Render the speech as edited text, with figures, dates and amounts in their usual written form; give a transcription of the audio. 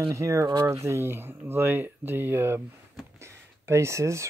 And here are the bases.